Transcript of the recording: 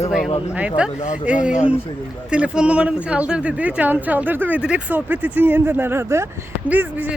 Da Eyvallah, bir yanımdaydı. mukabele abi, ben de aynı şekilde. Telefon numaramı çaldır dedi. Can çaldırdı ve direkt sohbet için yeniden aradı. Biz bir